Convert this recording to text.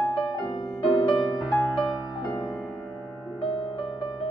(no speech)